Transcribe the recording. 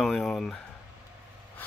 Only on.